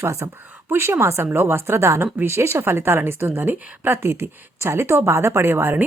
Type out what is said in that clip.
విశ్వాసం. పుష్యమాసంలో వస్త్రదానం విశేష ఫలితాలనిస్తుందని ప్రతీతి. చలితో బాధపడేవారిని.